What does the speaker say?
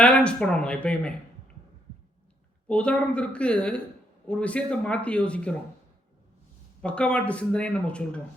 Balance பண்ணணும் எப்பயுமே. இப்போ உதாரணத்திற்கு ஒரு விஷயத்தை மாற்றி யோசிக்கிறோம், பக்கவாட்டு சிந்தனைன்னு நம்ம சொல்கிறோம்.